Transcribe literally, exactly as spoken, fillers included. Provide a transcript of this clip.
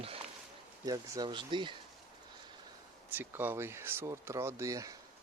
Як завжди, цікавий сорт, радує.